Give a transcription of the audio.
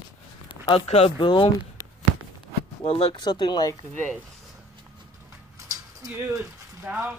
A kaboom will look something like this. You down.